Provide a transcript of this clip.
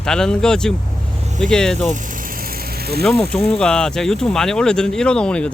다른 거 지금 여기에도 묘목 종류가 제가 유튜브 많이 올려드린 1호 농원이거든요.